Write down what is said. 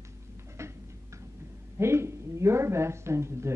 Your best thing to do.